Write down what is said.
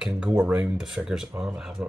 Can go around the figure's arm. I have not